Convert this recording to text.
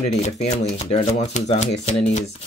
The family, they're the ones who's out here sending these.